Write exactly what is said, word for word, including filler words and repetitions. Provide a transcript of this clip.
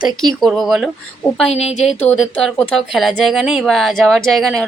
তাই কী করবো বলো, উপায় নেই, যেহেতু ওদের তো আর কোথাও খেলার জায়গা নেই বা যাওয়ার জায়গা নেই।